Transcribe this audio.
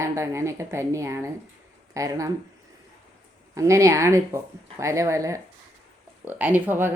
അങ്ങനെയൊക്കെ തന്നെയാണ്. കാരണം അങ്ങനെയാണിപ്പോൾ പല പല അനുഭവ.